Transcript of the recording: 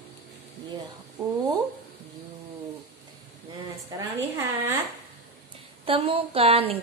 Y, U, U. Nah, sekarang lihat. Temukan.